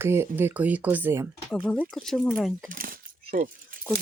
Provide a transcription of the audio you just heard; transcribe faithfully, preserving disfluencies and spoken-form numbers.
дикої кози. Велика чи маленька? Що?